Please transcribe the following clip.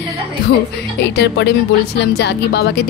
তো এইটার পরে আমি বলছিলাম যে আগে বাবাকে।